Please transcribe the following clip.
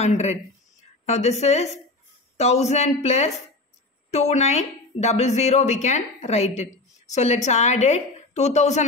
100. Now this is 1000 plus 2900, we can write it. So let's add it. 2000.